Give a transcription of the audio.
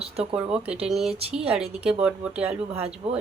পোস্ত করব, কেটে নিয়েছি। আর এদিকে বটবটে আলু ভাজবো।